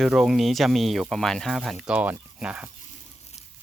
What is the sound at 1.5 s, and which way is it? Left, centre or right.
Speech, centre.